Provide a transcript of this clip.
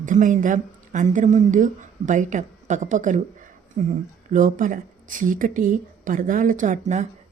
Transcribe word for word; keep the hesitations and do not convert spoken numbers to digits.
అర్థమైందా? అందరి ముందు బయట పకపకలు, లోపల చీకటి పరదాల చాటున.